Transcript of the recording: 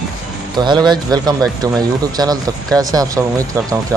तो hello guys, welcome back to my YouTube channel. तो कैसे हैं आप सब, उम्मीद करता हूँ कि।